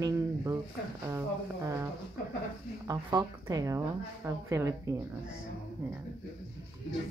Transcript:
Book of a folktale of Philippines. Yeah.